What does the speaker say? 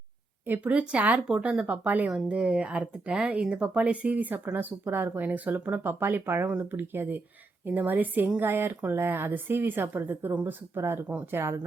எப்படியோ சேர் போட்டு அந்த பப்பாளியை வந்து அறுத்துட்டேன். இந்த பப்பாளி சீவி சாப்பிட்டோன்னா சூப்பராக இருக்கும். எனக்கு சொல்லப்போனால் பப்பாளி பழம் வந்து பிடிக்காது. இந்த மாதிரி செங்காயாக இருக்கும்ல, அதை சீவி சாப்பிட்றதுக்கு ரொம்ப சூப்பராக இருக்கும். சரி, அதை.